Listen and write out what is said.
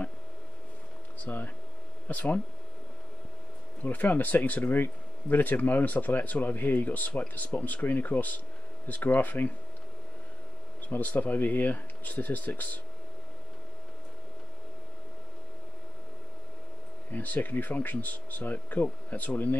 So that's fine. Well, I found the settings for the relative mode and stuff like that. It's all over here. You've got to swipe this bottom screen across. There's graphing, some other stuff over here, statistics, and secondary functions. So cool, that's all in there.